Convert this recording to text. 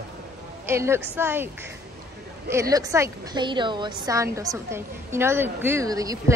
It looks like Play-Doh or sand or something. You know the goo that you play.